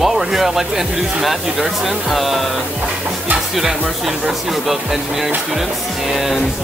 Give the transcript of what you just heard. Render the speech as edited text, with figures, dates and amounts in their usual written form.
While we're here, I'd like to introduce Matthew Dirksen. He's a student at Mercer University. We're both engineering students, and